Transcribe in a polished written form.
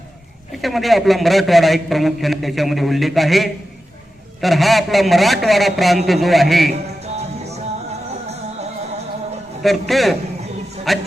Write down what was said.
त्याच्यामध्ये आपला मराठवाडा एक प्रामुख्याने त्याच्यामध्ये उल्लेख आहे. तर हा आपला मराठवाडा प्रांत जो आहे, तर तो.